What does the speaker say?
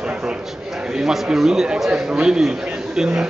Approach. You must be really expert, really in.